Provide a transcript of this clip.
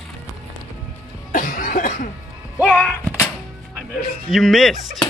I missed. You missed.